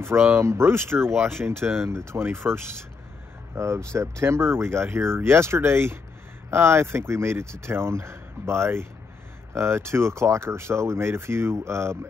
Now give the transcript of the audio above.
From Brewster, Washington, the 21st of September. We got here yesterday. I think we made it to town by 2 o'clock or so. We made a few